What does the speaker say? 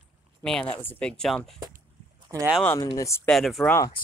Man, that was a big jump. Now I'm in this bed of rocks.